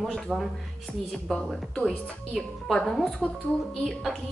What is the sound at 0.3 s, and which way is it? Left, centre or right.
Speech, centre.